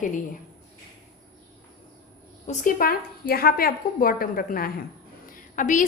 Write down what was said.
के लिए। उसके बाद यहाँ पे आपको बॉटम रखना है। अभी।